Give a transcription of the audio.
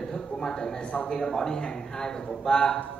Thức của ma trận này sau khi đã bỏ đi hàng 2 và cột 3.